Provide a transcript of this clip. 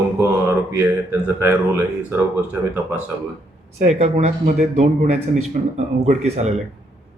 कोण कोण आरोपी आहे, त्यांचा काय रोल आहे, ही सर्व गोष्टी आम्ही तपास चालू आहे. सर, एका गुन्ह्यामध्ये दोन गुन्ह्याचं निष्पन्न उघडकीस आलेलं आहे.